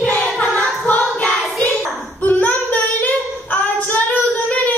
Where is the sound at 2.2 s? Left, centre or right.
Left.